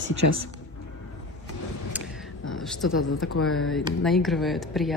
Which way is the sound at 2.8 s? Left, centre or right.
Left.